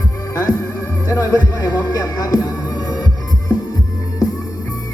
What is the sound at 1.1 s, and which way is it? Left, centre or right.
Speech, left.